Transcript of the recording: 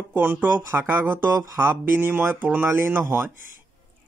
কোনটো ভাষাগত ভাৱ বিনিময় প্ৰণালী নহয়?